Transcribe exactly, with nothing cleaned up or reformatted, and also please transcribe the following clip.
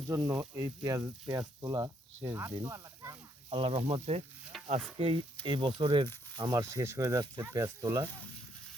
জন্য এই পেঁয়াজ পেঁয়াজ তোলা শেষ দিন। আল্লাহ রহমতে আজকেই এই বছরের আমার শেষ হয়ে যাচ্ছে পেঁয়াজ তোলা।